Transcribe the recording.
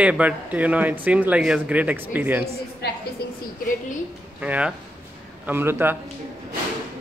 But you know, it seems like he has great experience. He's practicing secretly. Yeah. Amruta.